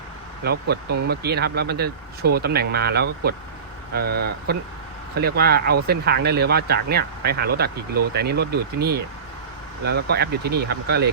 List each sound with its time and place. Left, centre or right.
0.7 s speech: right